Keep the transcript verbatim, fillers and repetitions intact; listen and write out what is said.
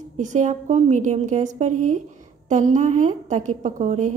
इसे आपको medium gas पर ही तलना है ताकि पकौड़े।